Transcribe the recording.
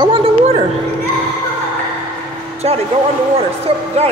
Go underwater. Johnny, go underwater. So, Johnny.